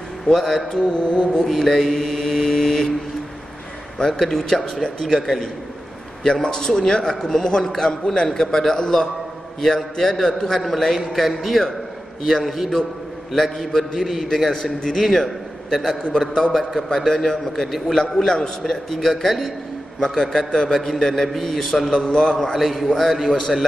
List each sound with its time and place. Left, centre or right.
0.4 s mantra: centre
0.8 s mantra: left
1.4 s a man's voice: centre
4.1 s a man's voice: centre
6.2 s a man's voice: centre
14.5 s a man's voice: centre
15.0 s a man's voice: centre
20.0 s a man's voice: centre
21.9 s mantra: centre
22.4 s a man's voice: centre